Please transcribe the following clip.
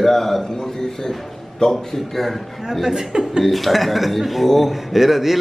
Era, ¿cómo se dice? Tóxica. Y está canijo. Era, dile.